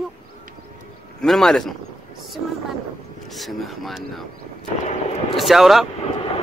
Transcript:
ምን ማለት ነው? ስምህ ማን ነው? ስምህ ማን ነው? እስቲ አውራ።